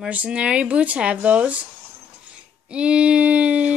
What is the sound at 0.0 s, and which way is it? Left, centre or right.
Speech, centre.